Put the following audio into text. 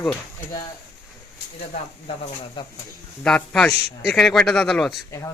এটা দাঁত ফাঁস। এখানে কয়টা দাঁতালো আছে?